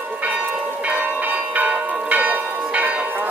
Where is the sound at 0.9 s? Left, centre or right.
Right.